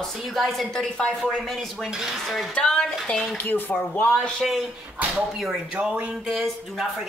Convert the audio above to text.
I'll see you guys in 35-40 minutes when these are done. Thank you for watching. I hope you're enjoying this. Do not forget.